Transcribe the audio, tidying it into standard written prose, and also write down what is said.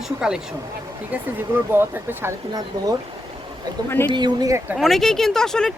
Tissue collection, ঠিক আছে, যেগুলোর বড় থাকবে 3.5 হাত বহর, একদম মানে খুবই ইউনিক একটা। অনেকেই কিন্তু আসলে।